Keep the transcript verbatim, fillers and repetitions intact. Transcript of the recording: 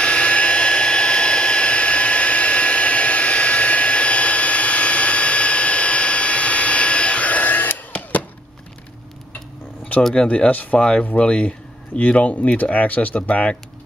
So again, the S five really, you don't need to access the back.